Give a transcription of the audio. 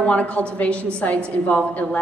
Marijuana cultivation sites involve